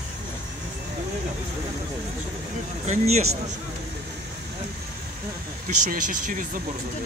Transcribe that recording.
Конечно же. Ты что, я сейчас через забор залезу.